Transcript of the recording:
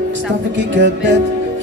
Stap ik uit bed.